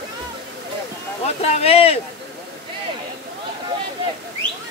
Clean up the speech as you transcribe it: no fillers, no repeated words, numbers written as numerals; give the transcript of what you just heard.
¡Otra vez!